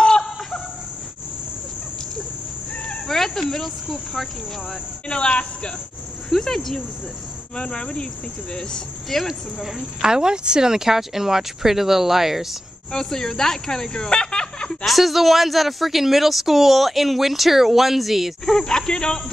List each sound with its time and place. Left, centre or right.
0.0 s a sound: centre
2.7 s cricket: left
3.1 s cricket: centre
3.9 s speech: centre
5.0 s speech: left
6.3 s speech: centre
7.5 s speech: left
9.3 s speech: centre
12.9 s speech: centre
14.9 s speech: centre
18.4 s speech: centre